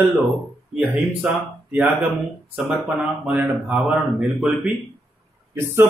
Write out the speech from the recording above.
ఈ అహింస, త్యాగము, సమర్పణ మొదలైన భావాలను మేల్కొల్పి విశ్వ.